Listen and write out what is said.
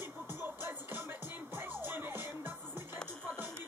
Pro Tour auf 30 Gramm mitnehmen, Pechsträhne eben, das ist nicht leicht zu verdauen. Die